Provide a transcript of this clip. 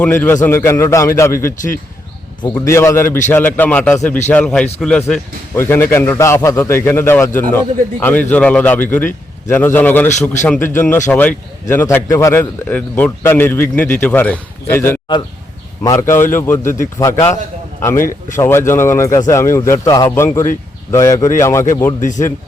নির্বাচনের কেন্দ্রটা আমি দাবি করছি, পুকুরদিয়া বাজারে বিশাল একটা মাঠ আছে, বিশাল হাই স্কুল আছে, ওইখানে কেন্দ্রটা আপাতত এখানে দেওয়ার জন্য আমি জোরালো দাবি করি, যেন জনগণের সুখ শান্তির জন্য সবাই যেন থাকতে পারে, ভোটটা নির্বিঘ্নে দিতে পারে। এই জন্য আর মার্কা হইল বৈদ্যুতিক ফাঁকা। আমি সবাই জনগণের কাছে আমি উদারত আহ্বান করি, দয়া করি আমাকে ভোট দিছেন।